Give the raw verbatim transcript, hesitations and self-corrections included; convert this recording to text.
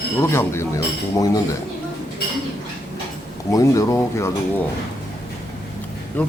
요렇게 하면 되겠네요. 구멍 있는데. 구멍 있는데 요렇게 해가지고.